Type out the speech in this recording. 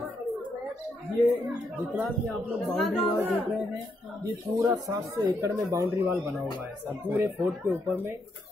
ये जितना भी आप लोग बाउंड्री वॉल देख रहे हैं, ये पूरा 700 एकड़ में बाउंड्री वॉल बना हुआ है सर, पूरे फोर्ट के ऊपर में।